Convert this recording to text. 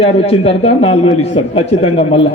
వచ్చిన తర్వాత 4000 ఇస్తాడు ఖచ్చితంగా మళ్ళా.